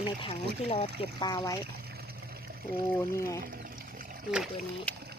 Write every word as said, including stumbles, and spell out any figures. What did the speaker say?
ในถังที่เราเก็บปลาไว้ โอ้นี่ไง นี่ตัวนี้